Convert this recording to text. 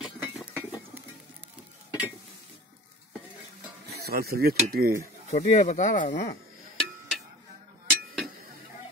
साल सरिया छोटी है। छोटी है, बता रहा ना।